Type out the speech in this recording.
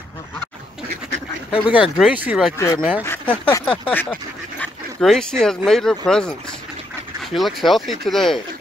Hey, we got Gracie right there, man. Gracie has made her presence. She looks healthy today.